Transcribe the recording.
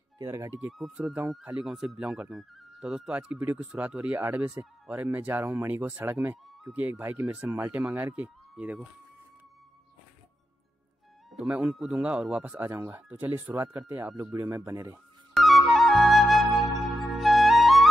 केदार घाटी के खूबसूरत गांव खाली गांव से बिलोंग करता हूं। तो दोस्तों आज की वीडियो की शुरुआत हो रही है 8 बजे से और अब मैं जा रहा हूं मणि को सड़क में, क्योंकि एक भाई की मेरे से माल्टे मंगा रखे, ये देखो, तो मैं उनको दूंगा और वापस आ जाऊंगा। तो चलिए शुरुआत करते हैं, आप लोग वीडियो में बने रहे।